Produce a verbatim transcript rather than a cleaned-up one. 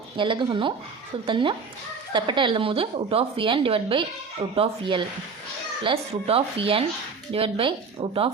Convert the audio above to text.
எல்லுக்கு சொன்னோம். ஸோ தனியாக செப்பரேட்டாக எழுதும் போது root of N divide by root of L plus root of N divide by root of.